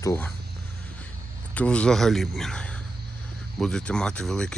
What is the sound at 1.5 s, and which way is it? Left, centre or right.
Speech, centre.